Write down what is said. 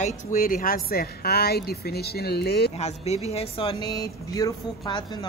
Lightweight, it has a high definition lace, it has baby hairs on it, beautiful pattern.